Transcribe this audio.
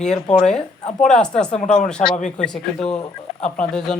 বিয়ের পরে পরে আস্তে আস্তে মোটামুটি স্বাভাবিক হয়েছে, কিন্তু আপনাদের জন্য।